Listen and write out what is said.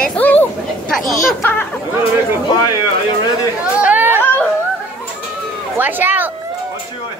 Ooh, to eat. I'm gonna make a fire. Are you ready? Watch out. Watch your